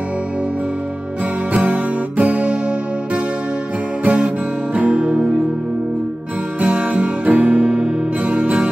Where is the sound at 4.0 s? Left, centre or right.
Right.